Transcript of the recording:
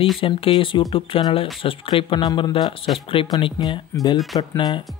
Harish MKS YouTube சேனலை subscribe பண்ணாமல் இருந்தால் சப்ஸ்கிரைப் பண்ணிக்கங்க. பெல் பட்டனை.